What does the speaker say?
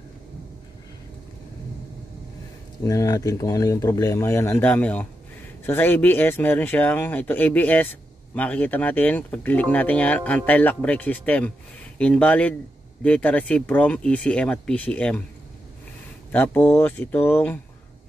Tingnan natin kung ano yung problema. Yan, ang dami oh. So sa ABS, meron siyang, ito ABS, makikita natin, pag click natin yan, anti-lock brake system. Invalid data received from ECM at PCM. Tapos itong